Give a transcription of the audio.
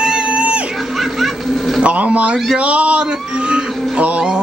Oh my god! Oh.